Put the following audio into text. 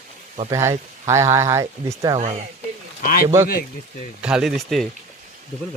बापे, हाय हाय हाय हाय, दिसतंय आम्हाला. ते बघ. खाली दिसते.